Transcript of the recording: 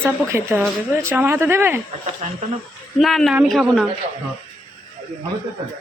আপও খেতে হবে, বুঝেছো? আমার হাতে দেবে? না না, আমি খাবো না।